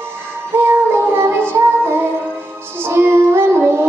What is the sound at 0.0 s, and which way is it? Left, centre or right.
Music, right.